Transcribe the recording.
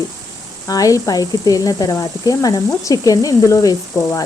Oil పైకి తేలిన తర్వాతకే మనము చికెన్ని ఇందులో వేసుకోవాలి.